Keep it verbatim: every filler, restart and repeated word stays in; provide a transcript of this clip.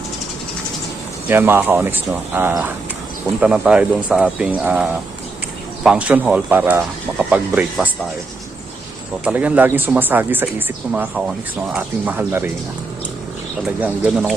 Yan mga ka-Onyx, no. Ah, punta na tayo doon sa ating ah, function hall para makapag-breakfast tayo. So talagang laging sumasagi sa isip ko mga ka-Onyx, no, ang ating mahal na reyna. Talagang ganun ako.